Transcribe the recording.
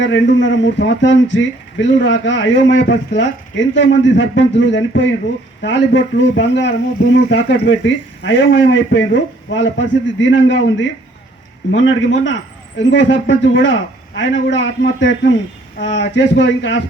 2.5-3 సంవత్సరాల నుంచి బిల్లులు రాక అయోమయ పరిస్థితుల ఎంతోమంది సర్పంచులు చనిపోయినారు. తాలిబొట్లు, బంగారము, భూములు తాకట్టు పెట్టి అయోమయం అయిపోయినారు. వాళ్ళ పరిస్థితి దీనంగా ఉంది. మొన్నటికి మొన్న ఇంకో సర్పంచ్ కూడా ఆయన కూడా ఆత్మహత్య యత్నం చేసుకో ఇంకా.